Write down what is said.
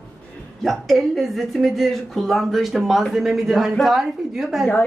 Ya el lezzeti midir, kullandığı işte malzeme midir? Hani tarif ediyor ben.